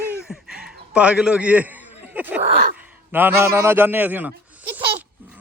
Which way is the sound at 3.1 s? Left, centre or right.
Centre.